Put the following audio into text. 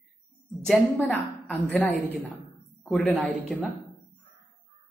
ജന്മന അന്ധനായിരിക്കുന്ന, കുരുടനായിരിക്കുന്ന.